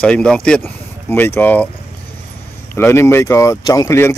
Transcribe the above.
ស្អីម្ដងទៀតមេឃក៏ឥឡូវនេះមេឃក៏ចង់ភ្លៀង។